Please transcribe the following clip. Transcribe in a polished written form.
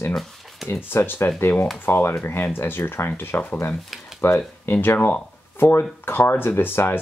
in such that they won't fall out of your hands as you're trying to shuffle them. But in general, for cards of this size,